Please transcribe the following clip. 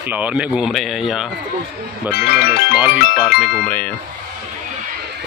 लाहौर में घूम रहे हैं या बर्मिंघम में small heath park में घूम रहे हैं।